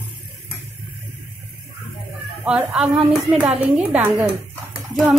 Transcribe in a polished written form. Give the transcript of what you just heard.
और अब हम इसमें डालेंगे बैंगन जो हमने।